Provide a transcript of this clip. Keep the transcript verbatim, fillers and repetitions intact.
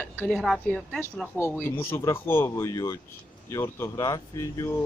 Каліграфія теж враховується. Тому що враховують і ортографію.